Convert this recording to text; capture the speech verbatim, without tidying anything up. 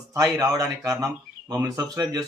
స్థాయి రావడానికి కారణం మమ్మల్ని సబ్స్క్రైబ్.